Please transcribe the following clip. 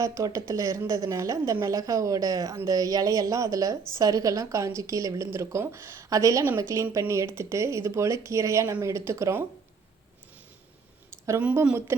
தோட்டத்தில் இருந்ததுனால அந்த மிளகாவோட அந்த இலையெல்லாம் அதில் சருகெல்லாம் காஞ்சி கீழே விழுந்திருக்கும். அதையெல்லாம் நம்ம க்ளீன் பண்ணி எடுத்துட்டு இது போல் கீரையாக நம்ம எடுத்துக்கிறோம். ரொம்ப முத்து.